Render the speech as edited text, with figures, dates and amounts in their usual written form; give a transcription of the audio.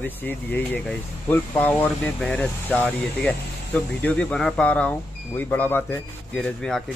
Scene यही है guys, full power में मेहनत जारी है, ठीक है। तो वीडियो भी बना पा रहा हूँ, वही बड़ा बात है। गैरेज में आके।